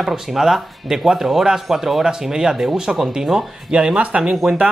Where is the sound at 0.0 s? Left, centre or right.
Centre.